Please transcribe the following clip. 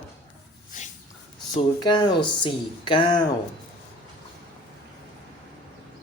0949